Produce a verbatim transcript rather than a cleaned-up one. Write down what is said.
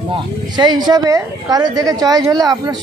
সেই হিসাবে কারোর দেখে চয়েস হলে আপনার।